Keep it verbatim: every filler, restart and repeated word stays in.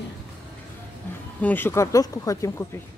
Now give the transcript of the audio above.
Мы еще картошку хотим купить.